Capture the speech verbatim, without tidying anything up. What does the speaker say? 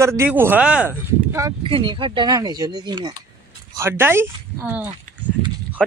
करदी को है? कक्ख नहीं, खड्डा न्हाने चली दी मैं। खड्डा ही? हां।